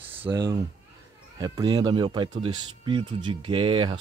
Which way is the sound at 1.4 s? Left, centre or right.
Centre.